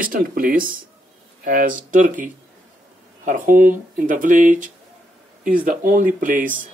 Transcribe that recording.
Distant place as Turkey, her home in the village is the only place.